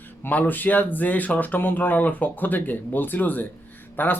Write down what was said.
মালয়েশিয়ার যে স্বরাষ্ট্র মন্ত্রণালয়ের পক্ষ থেকে বলছিল যে তারা